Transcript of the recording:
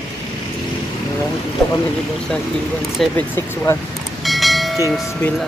Ayan, dito kami ni Boss sa G1761 Kingsville.